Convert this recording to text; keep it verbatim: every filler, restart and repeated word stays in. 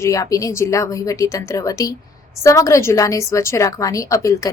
આપીને જિલ્લા વહીવટીતંત્ર વતી સમગ્ર જિલ્લાને સ્વચ્છ રાખવાની અપીલ કરી.